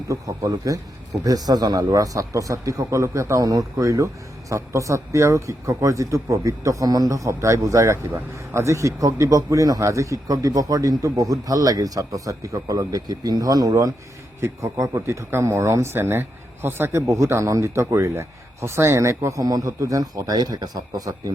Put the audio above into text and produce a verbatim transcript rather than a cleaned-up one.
সকলোকে শুভেচ্ছা জনালোঁ আৰু ছাত্ৰ ছাত্ৰীসকলকো এটা অনুৰোধ কৰিলোঁ, ছাত্ৰ ছাত্ৰী আৰু শিক্ষকৰ যিটো পবিত্ৰ সম্বন্ধ সদায় বজাই ৰাখিবা। আজি শিক্ষক দিৱস বুলি নহয়, আজি শিক্ষক দিৱসৰ দিনটো বহুত ভাল লাগিল ছাত্ৰ ছাত্ৰীসকলক দেখি। পিন্ধন উৰণ, শিক্ষকৰ প্ৰতি থকা মৰম চেনেহ সঁচাকৈ বহুত আনন্দিত কৰিলে। সঁচাই এনেকুৱা সম্বন্ধটো যেন সদায়ে থাকে ছাত্ৰ ছাত্ৰীৰ।